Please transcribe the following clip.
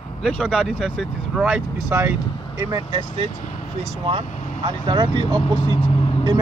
Lakeshore Gardens Estate is right beside Amen Estate Phase 1 and is directly opposite Amen.